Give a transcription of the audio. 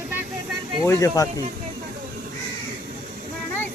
ওই যে পাখি।